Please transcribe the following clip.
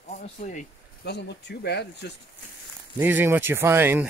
Honestly, it doesn't look too bad. It's just amazing what you find.